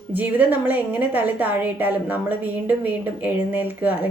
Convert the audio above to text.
ജീവിതം നമ്മളെ എങ്ങനെ തള്ളി താഴെയിട്ടാലും നമ്മൾ വീണ്ടും വീണ്ടും എഴുന്നേൽക്കുക.